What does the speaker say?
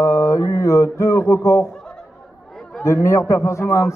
Eu deux records de meilleure performance.